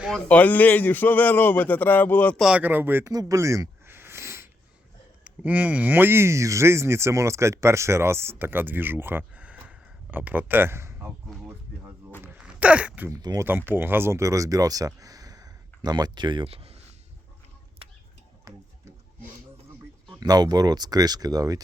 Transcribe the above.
Олені, що ви робите? Треба було так робити. Ну, блін. В моїй житті це, можна сказати, перший раз така двіжуха. А проте. А в колгоспі газона. Так, тому там по газон той розбирався на маттю. В принципі, можна зробити. Наоборот, з кришки, да.